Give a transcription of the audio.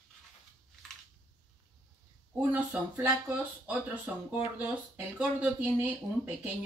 Unos son flacos, otros son gordos. El gordo tiene un pequeño